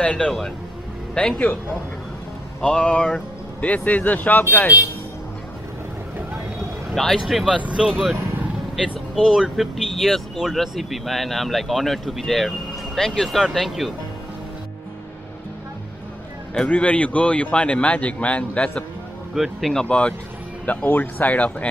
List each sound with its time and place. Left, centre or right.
0.0 s speech: centre
2.6 s speech: centre
7.0 s speech: centre
9.1 s speech: centre
16.5 s speech: centre
19.3 s speech: centre
19.7 s speech: centre